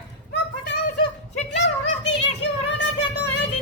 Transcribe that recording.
હું ફટાવું છું. કેટલા વર્ષથી 80 વર્ષના થયા તો એ.